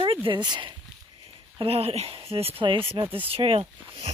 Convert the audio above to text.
Heard this about this place, about this trail.